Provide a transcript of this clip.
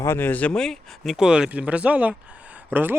Поганої зими, ніколи не підмерзала, росла.